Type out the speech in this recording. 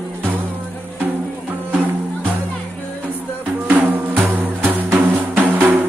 (no speech)